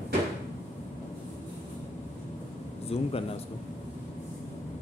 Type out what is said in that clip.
Zoom करना उसको।